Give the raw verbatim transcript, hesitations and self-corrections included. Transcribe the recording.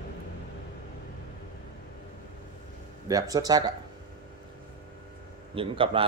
Đẹp xuất sắc ạ. Những cặp loa.